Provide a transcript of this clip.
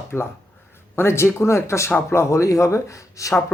শাপলা, মানে যে কোনো একটা শাপলা হলেই হবে। শাপলা।